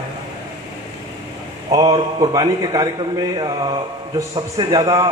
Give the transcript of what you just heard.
और कुर्बानी के कार्यक्रम में जो सबसे ज़्यादा।